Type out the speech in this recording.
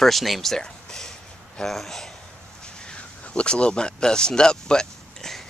First names there. Looks a little bit messed up, but.